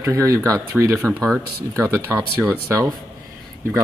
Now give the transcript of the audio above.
After here, you've got three different parts. You've got the top seal itself, you've got